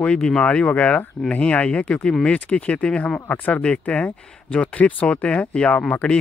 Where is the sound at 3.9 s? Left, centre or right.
Left.